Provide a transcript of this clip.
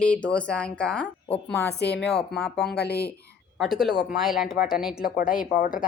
దోశ, ఇంకా ఉప్మా, సేమియా ఉప్మా, పొంగలి, అటుకుల ఉప్మా ఇలాంటి వాటన్నిటిలో కూడా ఈ పౌడర్.